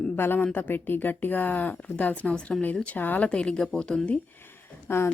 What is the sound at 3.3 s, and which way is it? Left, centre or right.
Speech, centre.